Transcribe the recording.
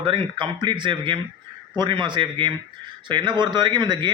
வரைக்கும் complete safe game, Poornima safe game. So என்னை பொறுத்த வரைக்கும் இந்த கேம்.